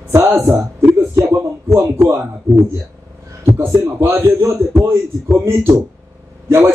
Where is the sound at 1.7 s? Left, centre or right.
Right.